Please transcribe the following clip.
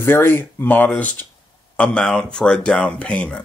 Very modest amount for a down payment.